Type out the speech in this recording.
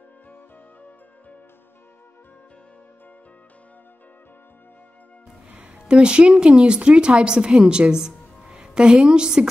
The machine can use three types of hinges. The hinge